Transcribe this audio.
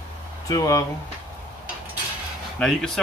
Two of them. Now you can sell.